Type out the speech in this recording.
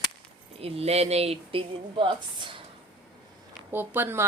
ಇಲ್ಲೇನೆ ಇಟ್ಟಿದ್ದೀನಿ box. Open.